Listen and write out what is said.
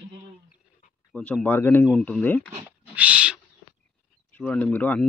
కొంచెం బార్గెనింగ్ ఉంటుంది. చూడండి మీరు.